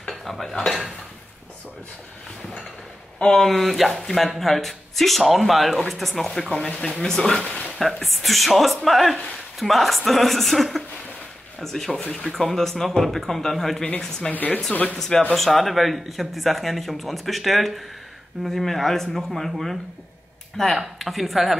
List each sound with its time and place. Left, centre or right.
0.1 s dishes: centre
3.2 s speech: left
3.4 s speech: centre
7.0 s speech: centre
7.8 s speech: centre
11.9 s speech: left
12.4 s speech: centre
14.3 s speech: left
15.0 s speech: centre